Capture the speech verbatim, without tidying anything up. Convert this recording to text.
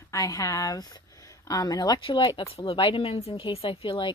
I have um, an electrolyte that's full of vitamins in case I feel like